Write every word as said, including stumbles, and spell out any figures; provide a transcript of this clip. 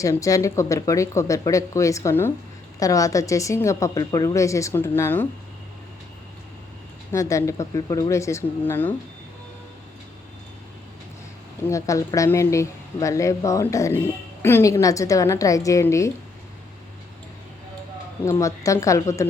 చెంచా అండి కొబ్బరి పొడి. కొబ్బరి పొడి ఎక్కువ వేసుకోను. తర్వాత వచ్చేసి ఇంకా పప్పుల పొడి కూడా వేసేసుకుంటున్నాను. దండి పప్పుల పొడి కూడా వేసేసుకుంటున్నాను. ఇంకా కలపడమే అండి, భలే బాగుంటుందండి. మీకు నచ్చితే కన్నా ట్రై చేయండి. ఇంకా మొత్తం కలుపుతున్నా.